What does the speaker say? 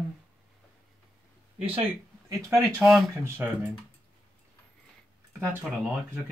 You see, it's very time consuming, but that's what I like, because I